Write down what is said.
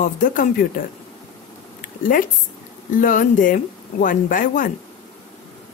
Of the computer. Let's learn them one by one.